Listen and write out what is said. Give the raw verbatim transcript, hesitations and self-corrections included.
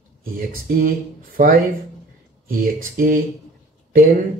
E X E five, E X E ten.